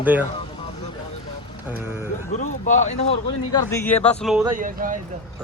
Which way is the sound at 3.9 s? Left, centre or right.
Left.